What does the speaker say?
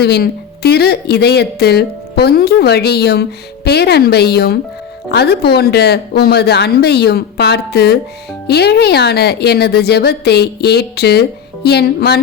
கிறிஸ்துவின் திரு இதயத்தில் பொங்கி வழியும் பேரன்பையும் அது போன்ற உமது அன்பையும் பார்த்து ஏழையான எனது ஜெபத்தை ஏற்று என்.